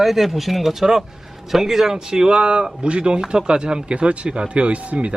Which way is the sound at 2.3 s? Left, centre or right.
Right.